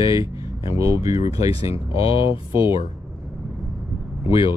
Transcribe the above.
And we'll be replacing all four wheels.